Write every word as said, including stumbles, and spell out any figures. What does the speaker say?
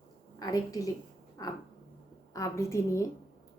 আরেকটি আবৃত্তি নিয়ে।